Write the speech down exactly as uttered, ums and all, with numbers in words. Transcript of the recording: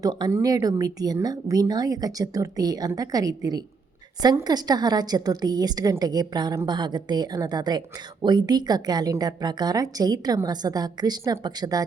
ಹನ್ನೆರಡು ಮಿತಿಯನ್ನು ವಿನಾಯಕ ಚತುರ್ಥಿ ಅಂತ ಕರೀತೀರಿ. ಸಂಕಷ್ಟಹರ ಚತುರ್ಥಿ ಎಷ್ಟು ಗಂಟೆಗೆ ಪ್ರಾರಂಭ ಆಗುತ್ತೆ ಅನ್ನೋದಾದರೆ, ವೈದಿಕ ಕ್ಯಾಲೆಂಡರ್ ಪ್ರಕಾರ ಚೈತ್ರ ಮಾಸದ ಕೃಷ್ಣ ಪಕ್ಷದ.